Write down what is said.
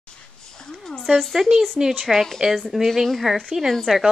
So Sydney's new trick is moving her feet in circles.